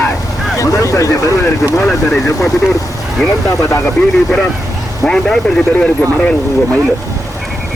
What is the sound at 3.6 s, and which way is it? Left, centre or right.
Speech, left.